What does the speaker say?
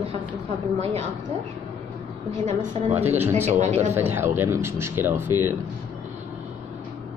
نخففها بالمية أكتر. وهنا مثلا وعلى فكرة عشان هو أخضر فاتح أو غامق مش مشكلة، هو في.